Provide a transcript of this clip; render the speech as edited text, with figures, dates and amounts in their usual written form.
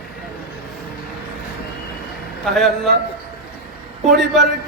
আয় আল্লাহ, পরিবারের।